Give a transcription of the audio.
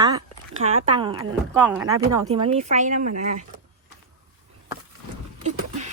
ขาตั้งอันกล้องอะนะพี่น้องที่มันมีไฟนำอะนะ